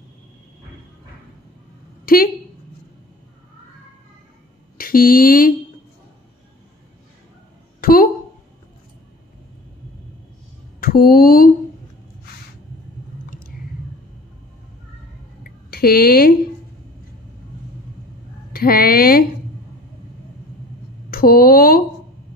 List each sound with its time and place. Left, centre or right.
2.0 s a woman's voice: left
4.7 s speech: left
7.8 s a sound: left
10.8 s speech: left
15.4 s a sound: left
18.5 s speech: left
21.1 s speech: left